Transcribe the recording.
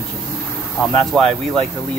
That's why we like to leave.